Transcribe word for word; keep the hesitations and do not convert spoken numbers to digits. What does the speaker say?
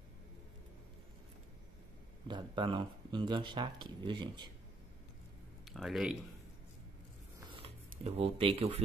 Cuidado pra não enganchar aqui, viu, gente? Olha aí. Eu voltei que o fio